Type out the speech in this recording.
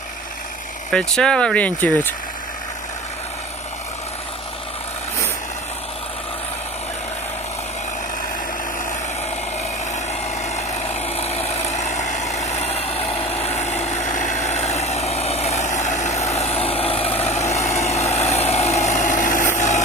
Пече, Лаврентьович.